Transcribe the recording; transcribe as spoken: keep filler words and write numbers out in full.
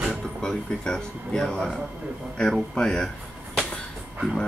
Untuk kualifikasi Piala Eropa ya, di